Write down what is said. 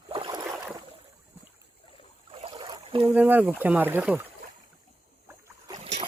एक जण बार गुपच्या मार देतो.